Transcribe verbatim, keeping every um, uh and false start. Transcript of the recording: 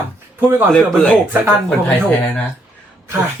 พูดไปก่อนเผื่อมันถูกสักอัน คนไทย เผื่อมันถูก แท้นะ ค่ะ